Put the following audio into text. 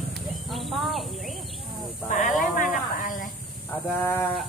Pak Ale mana Pak Ale? Ada.